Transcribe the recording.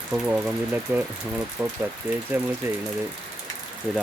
ഇപ്പോൾ ബോഗൺവില്ലൊക്കെ നമ്മളിപ്പോൾ പ്രത്യേകിച്ച് നമ്മൾ ചെയ്യുന്നത്.